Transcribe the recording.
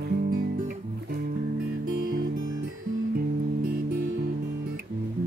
(no speech)